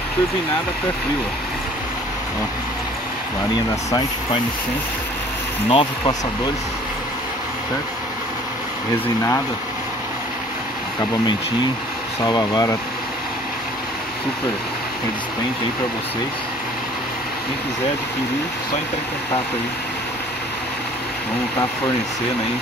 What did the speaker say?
Turbinada pé frio, ó. Varinha da Site, Fine Sense, 9 passadores, certo? Resinada, acabamentinho, salva-vara super resistente aí para vocês. Quem quiser adquirir, só entrar em contato aí. Vamos estar fornecendo aí.